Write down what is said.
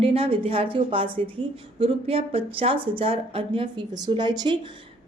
વિદ્યાર્થીઓ પાસેથી રૂપિયા 50,000 અન્ય ફી વસૂલાય છે.